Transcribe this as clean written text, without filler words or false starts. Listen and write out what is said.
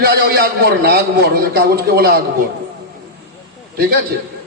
রাজা ওই আকবর না, আকবর ওদের কাগজকে বলে আকবর, ঠিক আছে?